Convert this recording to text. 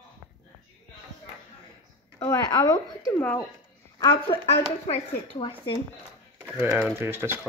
Alright, I will put them out. I'll just my sit lesson. Alright, Adam, finish this.